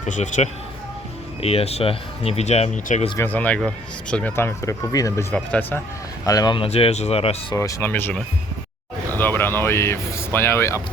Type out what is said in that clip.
Spożywczy. I jeszcze nie widziałem niczego związanego z przedmiotami, które powinny być w aptece, ale mam nadzieję, że zaraz coś namierzymy. No dobra, no i w wspaniałej aptece.